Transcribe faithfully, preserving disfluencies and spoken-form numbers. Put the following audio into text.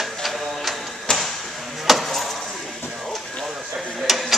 A lot of that stuff we make.